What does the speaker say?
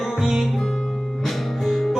Ні.